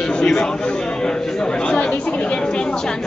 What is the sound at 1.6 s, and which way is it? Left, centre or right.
Speech, centre.